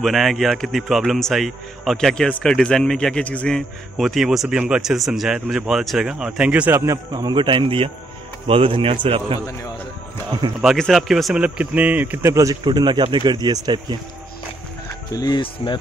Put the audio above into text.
बनाया गया, कितनी प्रॉब्लम्स आई और क्या क्या इसका डिज़ाइन में क्या क्या चीज़ें होती हैं, वो सब भी हमको अच्छे से समझाया, तो मुझे बहुत अच्छा लगा। और thank you sir, आपने हमको टाइम दिया, बहुत बहुत धन्यवाद सर आपका। धन्यवाद। बाकी सर आपके वैसे मतलब कितने कितने प्रोजेक्ट टोटल ला के आपने कर दिए इस टाइप के? एक्चुअली इसमें।